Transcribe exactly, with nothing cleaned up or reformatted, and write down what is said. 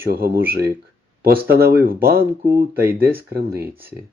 Мужик. Постановив банку та йде з крамниці.